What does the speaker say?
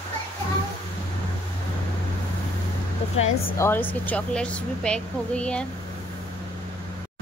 तो फ्रेंड्स और इसकी चॉकलेट्स भी पैक हो गई हैं।